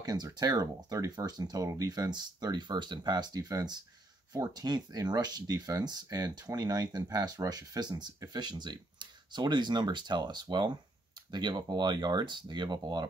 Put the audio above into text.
Falcons are terrible. 31st in total defense, 31st in pass defense, 14th in rush defense, and 29th in pass rush efficiency. So what do these numbers tell us? Well, they give up a lot of yards. They give up a lot of